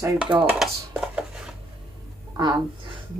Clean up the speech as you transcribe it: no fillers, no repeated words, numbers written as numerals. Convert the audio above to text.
Got